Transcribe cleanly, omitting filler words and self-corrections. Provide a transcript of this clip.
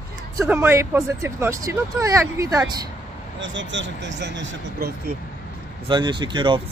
Co do mojej pozytywności, no to jak widać. Jest opcja, że ktoś zaniesie po prostu, zaniesie kierowcę.